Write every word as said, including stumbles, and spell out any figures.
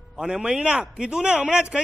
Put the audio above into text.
અને મૈણા કીધું ને હમણાં જ.